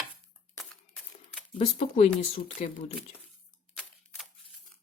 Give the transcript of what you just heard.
Безпокійні сутки будуть.